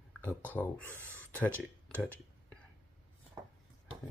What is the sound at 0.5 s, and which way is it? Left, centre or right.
Speech, centre.